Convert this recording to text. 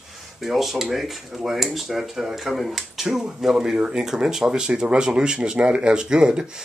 They also make Langs that come in 2 millimeter increments. Obviously, the resolution is not as good.